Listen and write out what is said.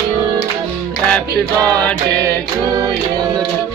Happy birthday to you.